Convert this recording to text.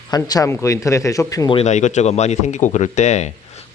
한참 그 인터넷에 쇼핑몰이나 이것저것 많이 생기고 그럴 때.